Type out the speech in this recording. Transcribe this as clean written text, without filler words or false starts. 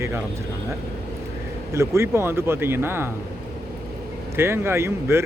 கேட்க ஆரம்பிச்சிருக்காங்க. இதில் குறிப்பாக வந்து பார்த்திங்கன்னா தேங்காயும்.